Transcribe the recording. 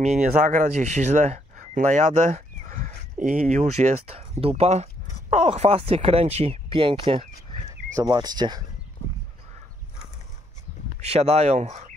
Mnie nie zagrać, jeśli źle najadę i już jest dupa. O, chwasty kręci pięknie. Zobaczcie. Siadają.